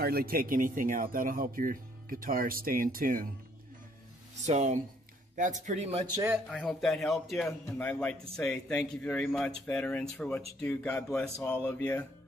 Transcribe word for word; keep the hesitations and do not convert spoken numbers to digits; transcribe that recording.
Hardly take anything out. That'll help your guitar stay in tune. So that's pretty much it. I hope that helped you. And I'd like to say thank you very much, veterans, for what you do. God bless all of you.